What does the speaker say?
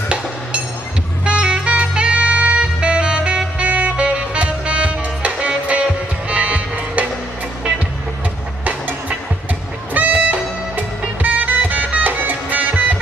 (no speech)